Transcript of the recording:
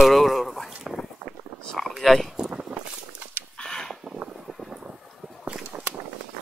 Rồi. Xỏ cái dây.